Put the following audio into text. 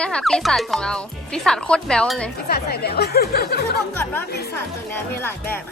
นะคะปีศาจของเรา ปีศาจโคตรแบ๊วเลย ปีศาจใส่แบว คือบอกก่อนว่าปีศาจตัวเนี้ยมีหลายแบบ